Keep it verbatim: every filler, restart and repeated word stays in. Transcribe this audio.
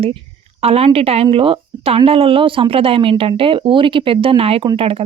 అలాంటి టైంలో తాండాలలో సంప్రదాయం ఏంటంటే, ఊరికి పెద్ద నాయకు ఉంటాడు కదా.